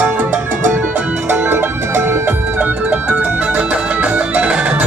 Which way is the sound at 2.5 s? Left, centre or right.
Right.